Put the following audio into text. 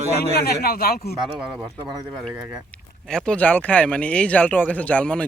International জাল খুব ভালো ভালো ভর্তা বানাইতে পারে কাকা। এত জাল খায়, মানে এই জালটা ওর কাছে জাল মনে।